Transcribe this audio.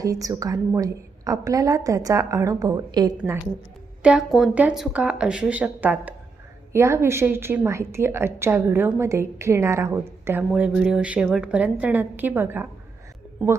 काही चुकांमुळे आपल्याला त्याचा अनुभव येत नाही. त्या कोणत्या चुका असू शकतात याविषयीची माहिती आजच्या व्हिडिओमध्ये घेणार आहोत. त्यामुळे व्हिडिओ शेवटपर्यंत नक्की बघा व.